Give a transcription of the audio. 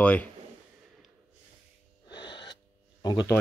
Onko toi?